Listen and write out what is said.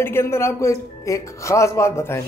के अंदर आपको एक ख़ास बात बताएं।